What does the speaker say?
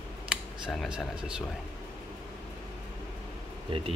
Sangat-sangat sesuai. Jadi.